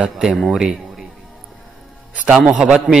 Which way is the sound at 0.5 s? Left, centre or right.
Centre.